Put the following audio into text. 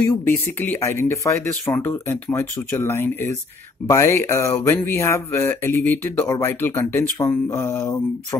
You basically identify this frontoethmoid suture line is by when we have elevated the orbital contents from